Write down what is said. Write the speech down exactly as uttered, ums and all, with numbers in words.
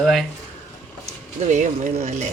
ഇത് വേഗം വേകുന്നതല്ലേ?